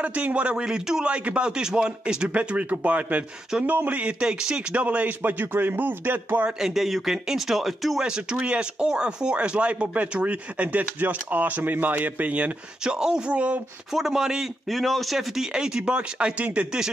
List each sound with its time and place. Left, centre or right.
0.0 s speech: right; by 1.0 s centre
1.0 s speech: right
4.3 s speech: centre
4.8 s speech: right
6.6 s speech: centre
8.0 s speech: centre
12.8 s speech: centre
13.3 s speech: right
13.9 s speech: centre
14.7 s speech: centre; by 16.6 s right